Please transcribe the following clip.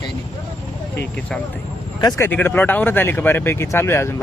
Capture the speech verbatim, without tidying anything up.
काही नाही. ठीक आहे, चालतंय. कसं काय तिकडे प्लॉट आवरत आले का बऱ्यापैकी? चालू आहे अजून?